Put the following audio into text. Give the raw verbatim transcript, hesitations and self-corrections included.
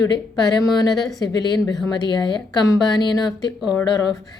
പരമോന്നത സിവിലിയൻ ബഹുമതിയായ Companion of the Order of.